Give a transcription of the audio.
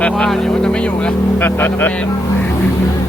ว่าเดี๋ยวจะไม่อยู่แล้วไปสเปน